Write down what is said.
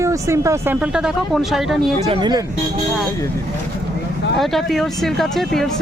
Simple স্যাম্পলটা দেখো, কোন শাড়িটা নিয়েছি। নিলেন? এটা পিওর সিল্ক আছে, পিওর।